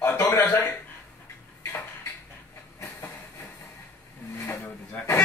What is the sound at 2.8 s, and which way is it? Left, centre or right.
Train, left.